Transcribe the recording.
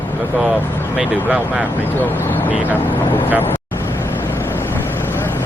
แล้วก็ไม่ดื่มเหล้ามากในช่วงนี้ครับขอบคุณครับ